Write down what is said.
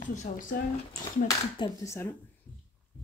Tout ça au sol, juste ma petite table de salon.